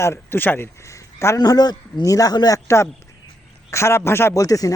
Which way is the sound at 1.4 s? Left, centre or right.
Left.